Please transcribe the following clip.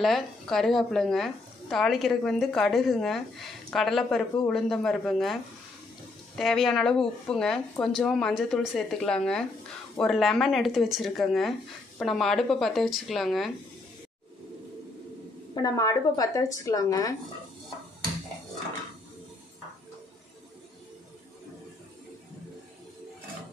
கருவேப்பிலைங்க. தாளிக்கிறதுக்கு வந்து கடுகுங்க, கடலைப்பருப்பு, உளுந்தம்பருப்புங்க, தேவையான அளவு உப்புங்க, கொஞ்சமாக மஞ்சத்தூள் சேர்த்துக்கலாங்க. ஒரு லெமன் எடுத்து வச்சுருக்கேங்க. இப்போ நம்ம அடுப்பை பற்ற வச்சுக்கலாங்க. இப்போ நம்ம அடுப்பை பற்ற வச்சுக்கலாங்க.